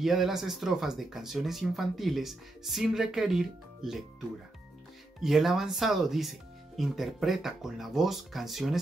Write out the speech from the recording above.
De las estrofas de canciones infantiles sin requerir lectura. Y el avanzado dice, interpreta con la voz canciones.